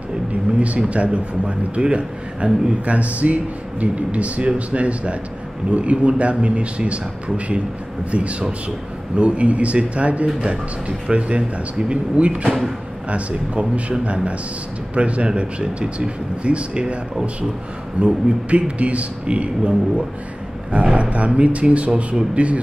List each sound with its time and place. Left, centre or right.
0.6 s a man's voice: right
20.7 s a man's voice: right